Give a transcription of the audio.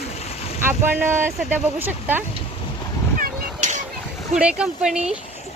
आपण सध्या बघू शकता पुढे कंपनी.